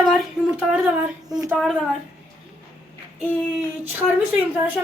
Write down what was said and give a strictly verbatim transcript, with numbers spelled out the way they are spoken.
Var, yumurtaları da var, yumurtaları da var. Ee, çıkarmış da yumurtaları. Şu an.